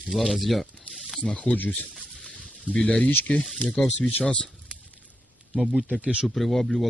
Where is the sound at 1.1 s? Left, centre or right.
Left.